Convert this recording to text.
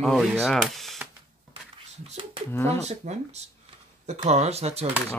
Oh, yes. Some good classic ones. The Cars, that's always a